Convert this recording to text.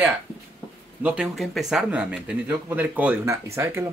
No tengo que empezar nuevamente, ni tengo que poner código, nada. ¿Y sabe qué es lo